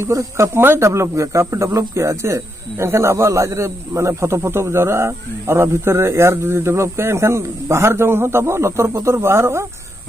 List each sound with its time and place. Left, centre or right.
0.0 s a man's voice: right